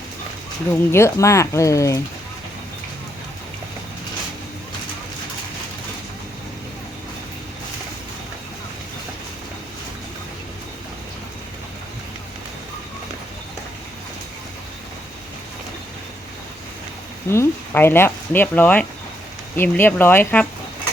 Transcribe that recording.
ยุงเยอะมากเลย ไปแล้วเรียบร้อย อิ่มเรียบร้อยครับ